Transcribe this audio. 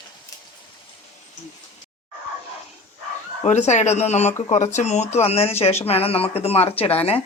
ഒരു സൈഡൊന്ന് നമുക്ക് കുറച്ച് മൂത്ത് വന്നതിന് ശേഷം വേണം നമുക്കിത് മറിച്ചിടാനേ.